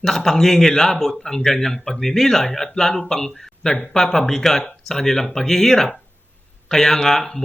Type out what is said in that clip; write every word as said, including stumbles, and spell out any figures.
Nakapangingilabot ang ganyang pagninilay at lalo pang nagpapabigat sa kanilang paghihirap. Kaya nga.